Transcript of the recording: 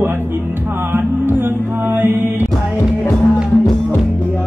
ถิ่นฐานเมืองไทย ไปได้หน่อยเดียว